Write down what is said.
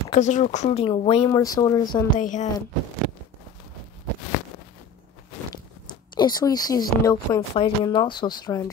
Because they're recruiting way more soldiers than they had. Italy sees no point fighting and also surrenders.